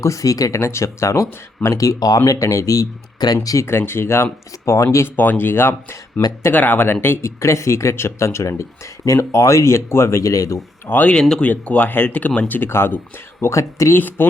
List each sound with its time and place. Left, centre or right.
0.0 s speech: left
0.6 s speech: left
3.4 s speech: left
3.7 s speech: left
5.0 s speech: left
10.8 s speech: left
11.1 s speech: centre
11.4 s speech: left
13.4 s speech: left
13.9 s speech: left